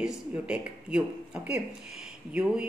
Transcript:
Is you take U. Okay, U.